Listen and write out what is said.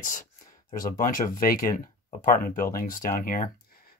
There's a bunch of vacant apartment buildings down here.